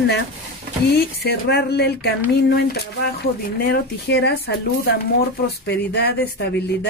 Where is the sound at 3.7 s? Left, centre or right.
Left.